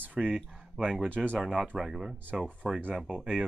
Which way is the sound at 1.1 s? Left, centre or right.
Right.